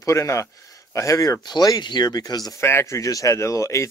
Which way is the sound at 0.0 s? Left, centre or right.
Left.